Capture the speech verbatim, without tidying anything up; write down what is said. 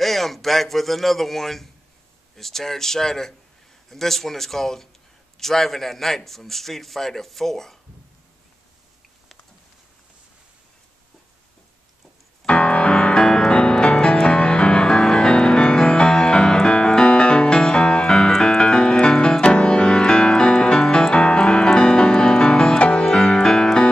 Hey, I'm back with another one. It's Terrence Shider, and this one is called Driving at Night from Street Fighter four.